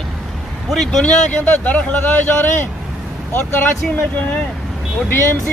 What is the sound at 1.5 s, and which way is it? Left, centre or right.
Speech, left.